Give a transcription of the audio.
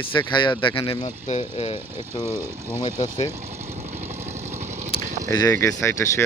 খাইয়া দেখেন এই মুহূর্তে একটু ঘুমাইতেছে। এই যে সাইডে শুয়ে।